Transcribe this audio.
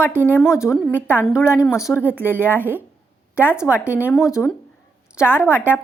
वाटीने मोजून मी तांदूळ आणि मसूर घेतलेले आहे. त्याच वाटीने मोजून 4 वाट्या.